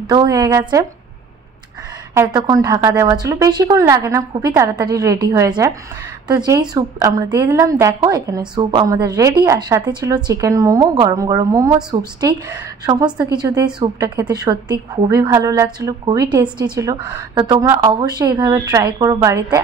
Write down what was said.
হয়ে গেছে। এতক্ষণ ঢাকা দেওয়া ছিল, বেশিক্ষণ লাগে না, খুবই তাড়াতাড়ি রেডি হয়ে যায়। তো যেই স্যুপ আমরা দিয়ে দিলাম, দেখো এখানে স্যুপ আমাদের রেডি। আর সাথে ছিল চিকেন মোমো, গরম গরম মোমো, স্যুপ স্টিক, সমস্ত কিছু দিয়ে স্যুপটা খেতে সত্যি খুবই ভালো লাগছিল, খুবই টেস্টি ছিল। তো তোমরা অবশ্যই এইভাবে ট্রাই করো বাড়িতে।